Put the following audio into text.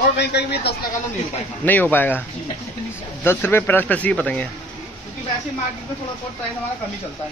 और कहीं कहीं भी 10 लगा लो, नहीं हो पाएगा। नहीं हो पाएगा। 10 रुपये प्राइस पैसे ही पतंग है, क्योंकि वैसे मार्केट में थोड़ा बहुत प्राइस हमारा कम ही चलता है।